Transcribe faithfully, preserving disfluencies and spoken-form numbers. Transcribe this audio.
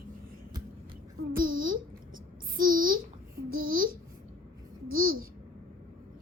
D C D D.